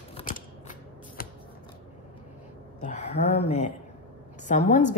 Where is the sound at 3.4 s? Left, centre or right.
Left.